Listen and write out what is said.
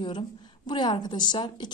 Buraya arkadaşlar.